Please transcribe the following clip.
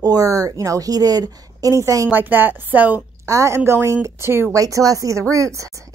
or, you know, heated, anything like that. So I am going to wait till I see the roots.